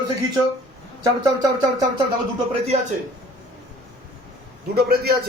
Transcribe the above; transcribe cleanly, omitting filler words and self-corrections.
से खींचो, चढ़ चढ़ चढ़ चढ़ चढ़ चढ़। দেখো দুটো প্রেতি আছে, দুটো প্রেতি আছে।